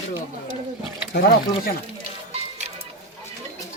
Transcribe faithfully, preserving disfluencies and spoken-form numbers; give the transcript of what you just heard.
ಬರೋ ಕುಲ್ಭೂಷಣ.